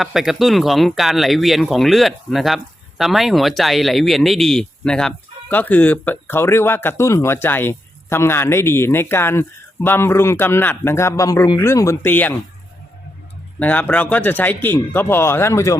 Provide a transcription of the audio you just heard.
ไปกระตุ้นของการไหลเวียนของเลือดนะครับทำให้หัวใจไหลเวียนได้ดีนะครับ ก็คือเขาเรียกว่ากระตุ้นหัวใจทำงานได้ดี ในการบำรุงกำหนัดนะครับบำรุงเรื่องบนเตียง นะครับ เราก็จะใช้กิ่งก็พอท่านผู้ชม